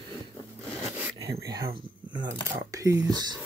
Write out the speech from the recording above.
Here we have another top piece.